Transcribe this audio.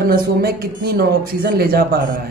नसों में कितनी ऑक्सीजन ले जा पा रहा है।